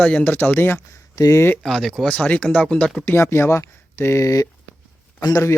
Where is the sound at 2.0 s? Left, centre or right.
Centre.